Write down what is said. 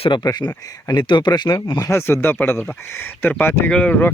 दुसरा प्रश्न, आणि तो प्रश्न मलासुद्धा पडत होता. तर पातीगळ.